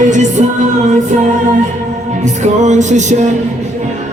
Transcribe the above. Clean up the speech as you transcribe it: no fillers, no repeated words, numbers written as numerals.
Słońce i skończy się.